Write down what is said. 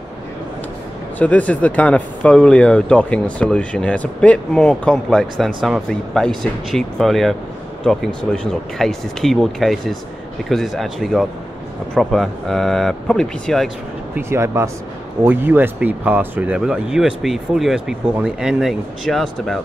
So this is the kind of folio docking solution here. It's a bit more complex than some of the basic cheap folio docking solutions or cases, keyboard cases, because it's actually got a proper, probably PCI bus or USB pass-through there. We've got a USB, full USB port on the end there. You can just about